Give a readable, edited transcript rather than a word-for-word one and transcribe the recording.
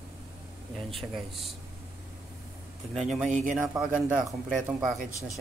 Yan siya guys. Tignan nyo maigi, napakaganda. Kompletong package na siya.